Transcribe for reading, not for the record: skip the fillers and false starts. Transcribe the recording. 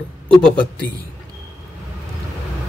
उपपत्ति।